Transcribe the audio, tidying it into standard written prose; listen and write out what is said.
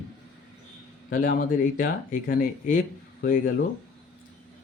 তাহলে আমাদের এইটা এখানে এফ হয়ে গেল।